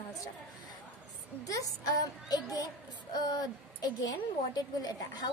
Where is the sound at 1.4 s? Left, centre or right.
Left.